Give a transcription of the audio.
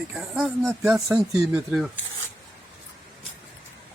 А на 5 сантиметрів.